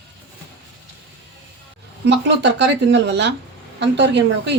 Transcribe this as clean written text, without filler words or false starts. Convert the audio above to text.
ಮಕ್ಕಳು ತರಕಾರಿ ತಿನ್ನಲ್ವಲ್ಲ, ಅಂಥವ್ರಿಗೆ ಏನು ಮಾಡಬೇಕು?